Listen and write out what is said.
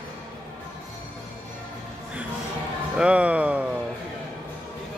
Oh.